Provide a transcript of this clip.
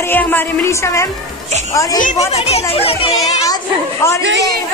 ये हमारे मनीषा मैम और ये बहुत अच्छे लग रहे हैं आज। और ये।